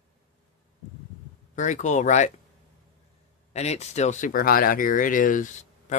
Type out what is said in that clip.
Very cool, right? And it's still super hot out here. It is.